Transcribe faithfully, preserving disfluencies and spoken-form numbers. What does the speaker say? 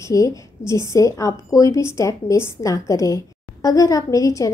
जिससे आप कोई भी स्टेप मिस ना करें। अगर आप मेरी चैनल।